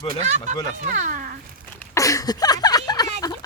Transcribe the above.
Böyle. Bak böyle aslında.